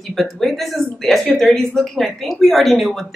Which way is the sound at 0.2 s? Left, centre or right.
Centre.